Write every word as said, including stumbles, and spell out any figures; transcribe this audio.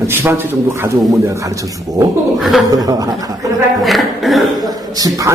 집 한 채 정도 가져오면 내가 가르쳐주고. 집 반.